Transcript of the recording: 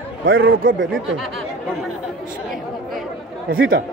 Vaya Robocop, Benito. Vamos. Rosita.